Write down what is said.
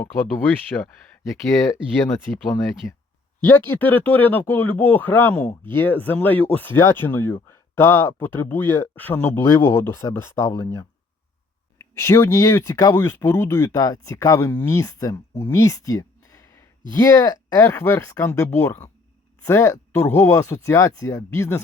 Кладовища, яке є на цій планеті. Як і територія навколо любого храму є землею освяченою та потребує шанобливого до себе ставлення. Ще однією цікавою спорудою та цікавим місцем у місті є Ерхверк Скандеборг. Це торгова асоціація, бізнес.